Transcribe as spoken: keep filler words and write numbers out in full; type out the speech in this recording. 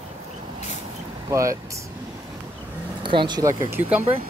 But crunchy like a cucumber.